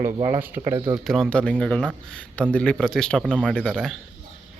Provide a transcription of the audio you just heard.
ಭಾಳಷ್ಟು ಕಡೆ ದೊರೆತಿರುವಂಥ ಲಿಂಗಗಳನ್ನ ತಂದಿಲ್ಲಿ ಪ್ರತಿಷ್ಠಾಪನೆ ಮಾಡಿದ್ದಾರೆ.